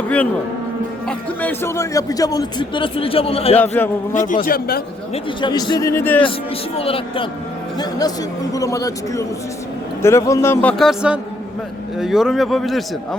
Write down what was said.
Yapıyor mu? Aklım erse onu yapacağım, onu çocuklara söyleyeceğim onu. Yap, yap, bunlar Ne diyeceğim ben? Ne diyeceğim? İstediğini de. İsim olaraktan. Nasıl uygulamadan çıkıyorsunuz siz? Telefondan bakarsan yorum yapabilirsin. Ama